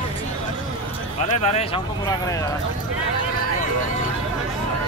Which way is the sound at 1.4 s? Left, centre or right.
Centre.